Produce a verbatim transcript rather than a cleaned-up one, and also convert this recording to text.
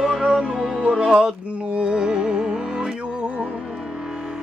Сторону родную.